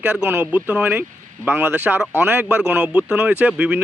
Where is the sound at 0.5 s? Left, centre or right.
Right.